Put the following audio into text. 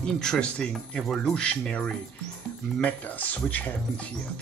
Interesting evolutionary matters which happened here.